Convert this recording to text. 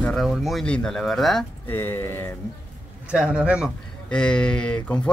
Raúl, muy lindo, la verdad. Chao, nos vemos. Con